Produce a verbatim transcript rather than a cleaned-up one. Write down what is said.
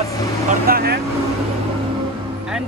पड़ता है। एंड।